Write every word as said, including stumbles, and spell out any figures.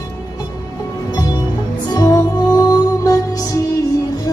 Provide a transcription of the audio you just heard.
楚门西。